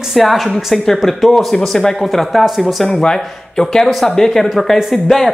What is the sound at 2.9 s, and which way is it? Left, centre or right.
Speech, centre.